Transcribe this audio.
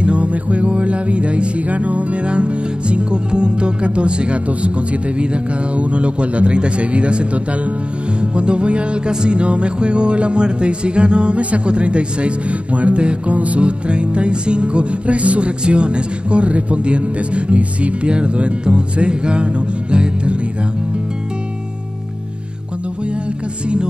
Me juego la vida y si gano me dan 5.14 gatos con 7 vidas cada uno, lo cual da 36 vidas en total. Cuando voy al casino me juego la muerte y si gano me saco 36 muertes con sus 35 resurrecciones correspondientes. Y si pierdo entonces gano la eternidad. Cuando voy al casino.